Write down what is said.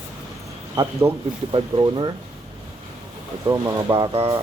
Hotdog, 55 kroner. Ito, mga baka.